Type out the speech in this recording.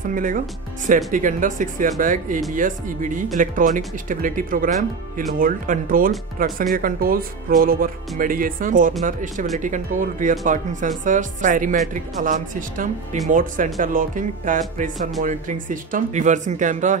मिलेगा। Safety के अंदर 6 airbag, ABS, EBD, electronic stability program, hill hold control, traction के controls, roll over mitigation, corner stability control, rear parking sensors, perimetric alarm system, remote centre locking, tyre pressure monitoring system, reversing camera,